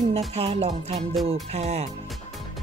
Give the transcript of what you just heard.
นะคะ ลองทำดูค่ะ